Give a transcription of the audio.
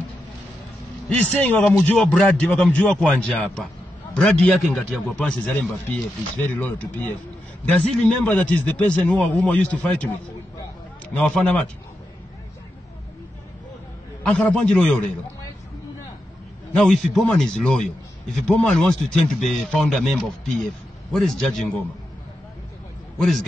He's saying wakamujua Brad, wakamjua kwanja hapa. Brad yake ngati yagwa pansi zalemba PF, he's very loyal to PF. Does he remember that he's the person whom I used to fight with? Na wafana bake. Ankala bwanji loyal lero? Now if Bowman is loyal, if Bowman wants to tend to be a founder member of PF, what is Judge Ngoma? What is